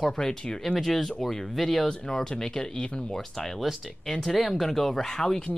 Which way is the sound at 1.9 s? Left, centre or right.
Left.